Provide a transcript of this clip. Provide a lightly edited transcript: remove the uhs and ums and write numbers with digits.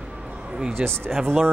We just have learned.